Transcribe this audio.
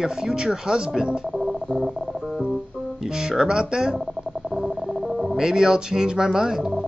A future husband. You sure about that? Maybe I'll change my mind.